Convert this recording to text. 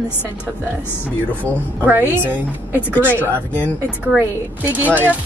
The scent of this. Beautiful. Right? Amazing. It's great. Extravagant. It's great. They gave me a